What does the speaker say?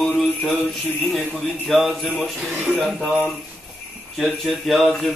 Tău și binecuvintează moștenirea Ta, cercetează.